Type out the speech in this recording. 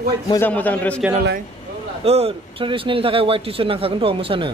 मोजां मोजां ड्रेस गैया नालाय। ट्रेडिसनेलनि थाखाय white T shirt नांखागोनथ' मोसानो।